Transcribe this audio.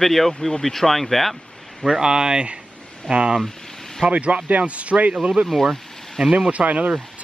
Video, we will be trying that, where I probably drop down straight a little bit more, and then we'll try another